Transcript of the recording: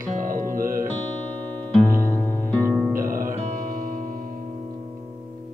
Color in the dark.